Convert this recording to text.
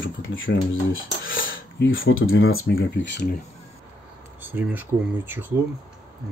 Подключаем здесь. И фото 12 мегапикселей. С ремешком и чехлом.